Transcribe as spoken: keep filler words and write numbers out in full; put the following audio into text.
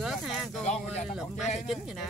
Rớt ha, cô lụm ba sợi chín rồi nè.